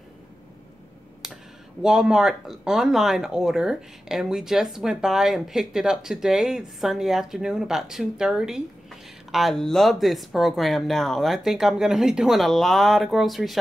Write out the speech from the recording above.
Walmart online order, and we just went by and picked it up today, Sunday afternoon, about 2:30. I love this program now. I think I'm going to be doing a lot of grocery shopping.